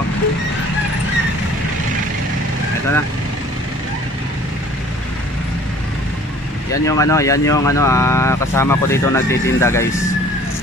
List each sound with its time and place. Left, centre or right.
6.7 s speech: centre